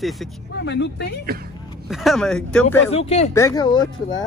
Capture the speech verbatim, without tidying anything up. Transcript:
Esse aqui. Ué, mas não tem. Mas então vou fazer o quê? Pega outro lá.